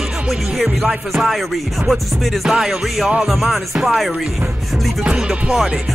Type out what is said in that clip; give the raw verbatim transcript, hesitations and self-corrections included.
When you hear me, life is irie. What you spit is diarrhea, all of mine is fiery. Leave your crew departed.